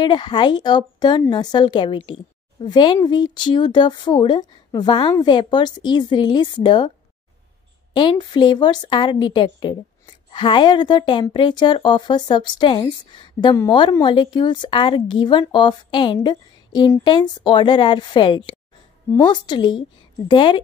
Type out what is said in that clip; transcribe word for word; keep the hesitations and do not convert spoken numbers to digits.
High up the nasal cavity. When we chew the food, warm vapors is released and flavors are detected. Higher the temperature of a substance, the more molecules are given off and intense odor are felt. Mostly, there.